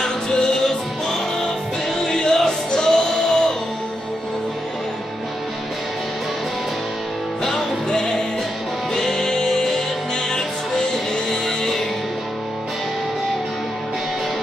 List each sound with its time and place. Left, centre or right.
0.0 s music: centre
7.9 s music: centre
10.9 s music: centre